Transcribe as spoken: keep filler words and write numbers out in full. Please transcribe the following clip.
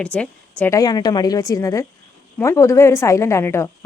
അടിച്ചേ. ചേട്ടായിയാണ് കേട്ടോ മടിയിൽ വെച്ചിരുന്നത്. മോൻ പൊതുവേ ഒരു സൈലന്റ് ആണ് കേട്ടോ.